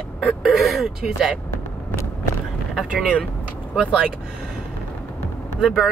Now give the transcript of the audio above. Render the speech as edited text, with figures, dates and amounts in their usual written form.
Tuesday afternoon with like the burn.